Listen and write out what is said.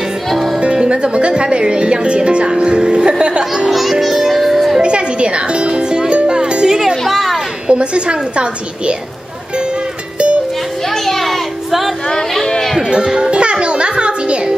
你们怎么跟台北人一样奸诈？哎，现在几点啊？ 7点半。 7点半。我们是唱到几点？ 2点。 12点。大田，我们要唱到几点？